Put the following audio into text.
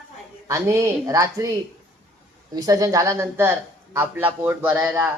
आणि रात्री विसर्जन झाल्यानंतर आपला पोट भरायला.